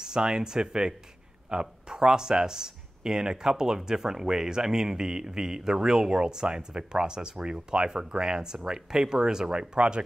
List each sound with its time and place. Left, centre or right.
0.0 s speech: right